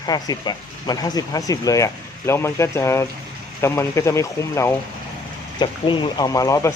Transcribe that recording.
50อ่ะมัน50-50เลยอ่ะแล้วมันก็จะไม่คุ้มเรา จากกุ้งเอามา100%